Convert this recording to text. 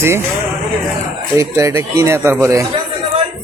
তো ইফতারিটা কিনে তারপরে।